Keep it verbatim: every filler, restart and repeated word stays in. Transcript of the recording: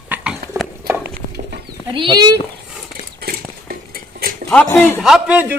अरे। हाफिज हाफिज।